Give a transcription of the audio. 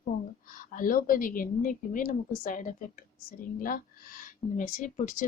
போங்க. அலோபதிக்கு என்றைக்குமே நமக்கு சைடு எஃபெக்ட், சரிங்களா? இந்த மெசேஜ் பிடிச்சி.